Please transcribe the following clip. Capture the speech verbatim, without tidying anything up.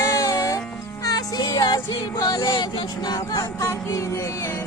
আসি আসি বলে জোছনা ফাঁকি দিয়ে।